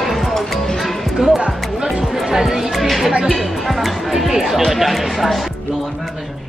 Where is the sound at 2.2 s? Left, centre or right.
Centre.